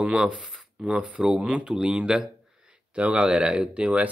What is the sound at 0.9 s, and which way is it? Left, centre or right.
Speech, right.